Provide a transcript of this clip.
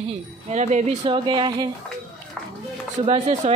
नहीं, मेरा बेबी सो गया है, सुबह से सोया।